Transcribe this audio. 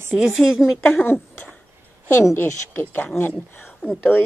Das ist mit der Hand händisch gegangen. Und da